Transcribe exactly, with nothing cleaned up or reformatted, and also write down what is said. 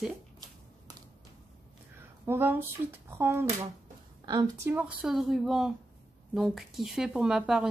On va ensuite prendre un petit morceau de ruban, donc qui fait pour ma part